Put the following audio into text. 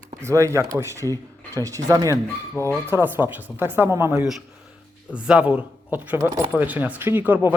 Złej jakości części zamiennych, bo coraz słabsze są. Tak samo mamy już zawór odpowietrzenia skrzyni korbowej.